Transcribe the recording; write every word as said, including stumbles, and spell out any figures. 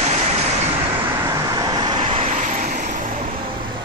(no speech)